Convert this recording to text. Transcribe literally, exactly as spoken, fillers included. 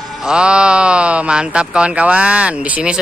Oh, mantap kawan-kawan. Di sini.